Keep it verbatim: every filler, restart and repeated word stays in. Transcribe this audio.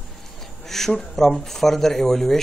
Should prompt further evaluation.